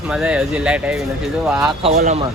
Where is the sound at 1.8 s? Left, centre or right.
Right.